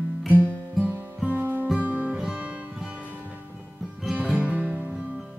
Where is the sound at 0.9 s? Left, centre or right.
Right.